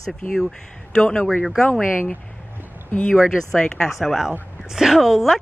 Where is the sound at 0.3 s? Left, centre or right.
Centre.